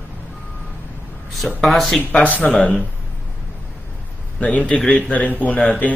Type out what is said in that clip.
Sa Pasig Pass naman, na-integrate na rin po natin.